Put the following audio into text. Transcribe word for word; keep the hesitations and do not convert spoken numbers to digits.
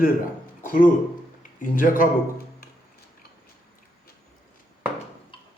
Lira. Kuru, ince kabuk.